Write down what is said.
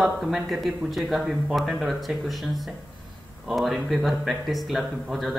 आप कमेंट करके पूछे, काफ़ी इंपॉर्टेंट और अच्छे क्वेश्चन हैं और इनको एक बार प्रैक्टिस के लिए आपकी बहुत ज़्यादा।